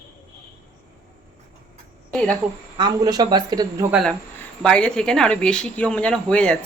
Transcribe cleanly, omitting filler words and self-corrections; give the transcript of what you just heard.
এই দেখো আমগুলো সব বাস্কেটে ঢোকালাম, বাইরে থেকে না আরো বেশি কীরকম যেন হয়ে যাচ্ছে।